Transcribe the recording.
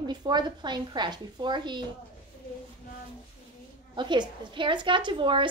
Before the plane crash, before he... Okay, his parents got divorced.